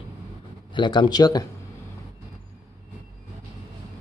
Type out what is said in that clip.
Đây là cam trước này.